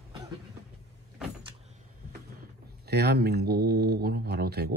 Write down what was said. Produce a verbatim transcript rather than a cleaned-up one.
대한민국으로 바로 되고.